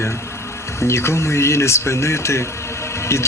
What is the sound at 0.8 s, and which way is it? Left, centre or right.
Speech, left.